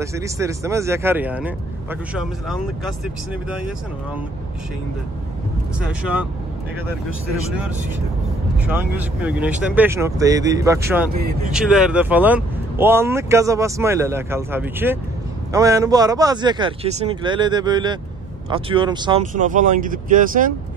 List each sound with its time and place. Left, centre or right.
0.0 s speech: centre
5.8 s speech: centre
8.6 s speech: centre
11.1 s speech: right
11.5 s speech: centre; by 20.5 s right